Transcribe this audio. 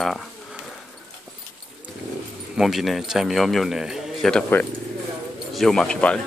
မွန်ပြည်နယ်ကျိုက်မရောမြို့နယ်ရဲတပ်ဖွဲ့ရုံးမှာဖြစ်ပါတယ်။